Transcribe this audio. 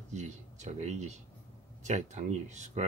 2除俾2，即係等於 square。